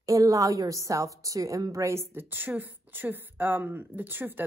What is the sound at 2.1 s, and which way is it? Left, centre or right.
A woman's voice, right.